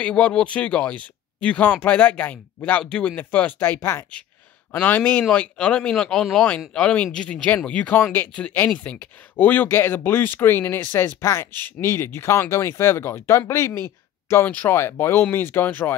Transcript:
World War II, guys, you can't play that game without doing the first day patch. And I mean, like, I don't mean like online. I don't mean just in general. You can't get to anything. All you'll get is a blue screen and it says patch needed. You can't go any further, guys. Don't believe me? Go and try it. By all means, go and try it.